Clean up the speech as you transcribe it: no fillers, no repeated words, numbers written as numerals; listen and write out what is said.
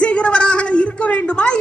செய்கிறவராக இருக்க வேண்டுமா?